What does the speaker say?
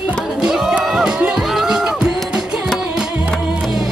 넌 모든 게 부족해.